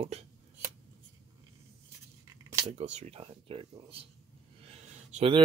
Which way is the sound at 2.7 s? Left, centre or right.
Right.